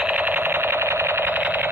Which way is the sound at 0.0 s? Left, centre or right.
Right.